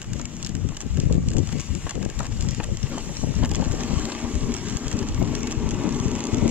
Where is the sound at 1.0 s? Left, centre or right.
Right.